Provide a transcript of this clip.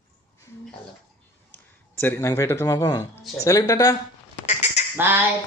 Hello. சரி, நாங்கள் போயிட்டு வரட்டுமா அப்போ? சரி, டாட்டா. பாய்.